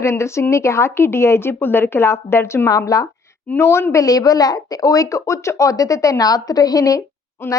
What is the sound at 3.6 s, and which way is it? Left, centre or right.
Speech, left.